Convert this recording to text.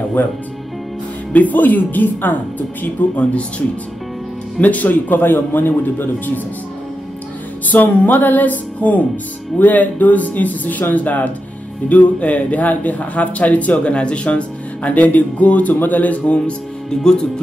Wealth. Before you give alms to people on the street, make sure you cover your money with the blood of Jesus. Some motherless homes, where those institutions that they do, they have charity organizations, and then they go to motherless homes, they go to